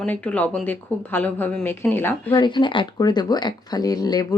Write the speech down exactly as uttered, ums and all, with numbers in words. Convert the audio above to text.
একটু লবণ দিয়ে খুব ভালোভাবে মেখে নিলাম। এবার এখানে অ্যাড করে দেবো এক ফালি লেবু।